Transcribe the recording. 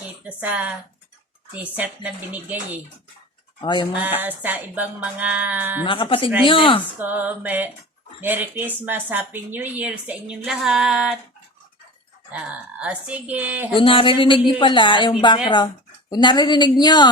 Ito sa t-shirt na binigay eh. Oh, yung mga, Sa ibang mga mga kapatid nyo. Subscribers ko, Merry Christmas, Happy New Year sa inyong lahat. Sige. Kung naririnig niyo pala yung background. Kung naririnig niyo.